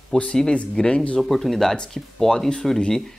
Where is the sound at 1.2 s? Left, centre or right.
Centre.